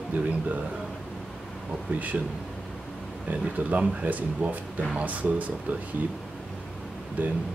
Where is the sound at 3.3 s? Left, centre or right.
Right.